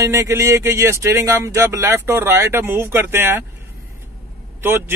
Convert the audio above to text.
समझने के लिए कि ये स्टीयरिंग हम जब लेफ्ट और राइट मूव करते हैं तो।